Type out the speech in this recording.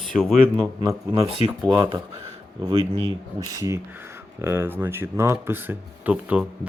Все видно, на всіх платах видні усі значить, надписи. Тобто.